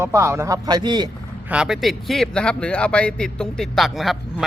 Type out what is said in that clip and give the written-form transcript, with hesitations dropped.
เปล่านะครับ ใครที่หาไปติดคีบนะครับ หรือเอาไปติดตรงติดตักนะครับ